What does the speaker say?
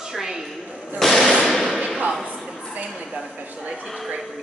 Train. The movie call's insanely beneficial. They teach great.